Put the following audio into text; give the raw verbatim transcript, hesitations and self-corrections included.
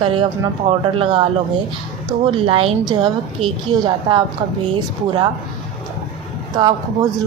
अपना पाउडर लगा लोगे तो वो लाइन जो है वो केकी हो जाता है आपका बेस पूरा। तो आपको बहुत।